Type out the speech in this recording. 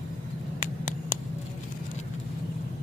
(no speech)